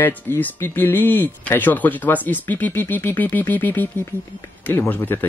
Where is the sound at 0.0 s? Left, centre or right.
Left.